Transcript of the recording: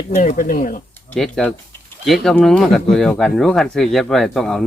หนึ่งเป็นหนึ่งเลยเนาะ เจ็ดกับหนึ่งมันก็ตัวเดียวกันรู้คันซื้อเจ็ดไปต้องเอา